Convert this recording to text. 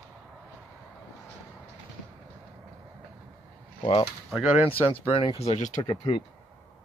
Well, I got incense burning because I just took a poop.